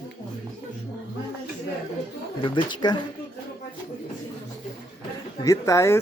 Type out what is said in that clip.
Людочка. Вітаю.